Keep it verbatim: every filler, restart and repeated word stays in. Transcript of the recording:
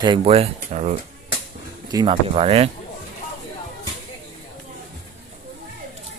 ထိန်ပွဲကျွန်တော်တို့တီးမှာဖြစ်ပါတယ်။